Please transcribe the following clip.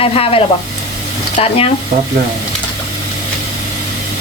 อ้ายผ่าไว้แล้วบ่ ตัดยัง ตัดแล้ว